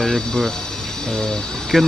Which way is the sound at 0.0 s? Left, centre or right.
Centre.